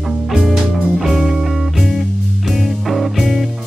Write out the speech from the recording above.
(no speech)